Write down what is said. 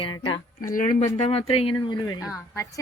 കേട്ടാ. നല്ലോണം ബന്ധം മാത്രമേ ഇങ്ങനെ നൂല് വഴിയൂ. പച്ച.